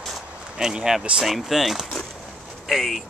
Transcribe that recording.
And you have the same thing. A